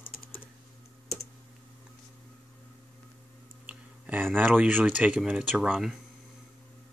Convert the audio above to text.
And that'll usually take a minute to run.